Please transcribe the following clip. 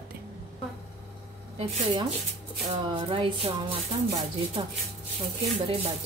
हेचोय हांव रायस हांव आतां भाजयता. ओके, बरें भाज.